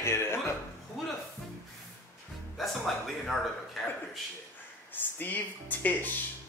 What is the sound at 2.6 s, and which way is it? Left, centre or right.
Speech, centre.